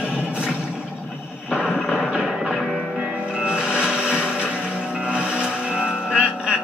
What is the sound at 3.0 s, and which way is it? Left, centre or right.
Music, right.